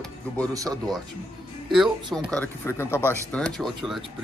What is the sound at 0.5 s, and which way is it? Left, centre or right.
Speech, centre.